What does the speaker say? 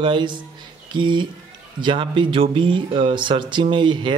Guys कि यहाँ पे जो भी सर्चिंग में है।